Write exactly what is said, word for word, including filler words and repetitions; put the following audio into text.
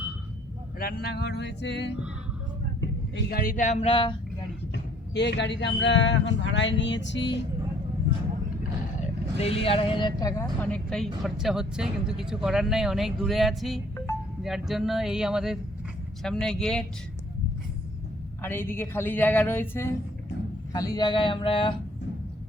রান্নাঘর হয়েছে। এই গাড়িটা আমরা গাড়ি এই গাড়িটা আমরা এখন ভাড়ায় নিয়েছি, ডেইলি আড়াই হাজার টাকা। অনেকটাই খরচা হচ্ছে, কিন্তু কিছু করার নাই, অনেক দূরে আছি, যার জন্য। এই আমাদের সামনে গেট, আর এইদিকে খালি জায়গা রয়েছে। খালি জায়গায় আমরা।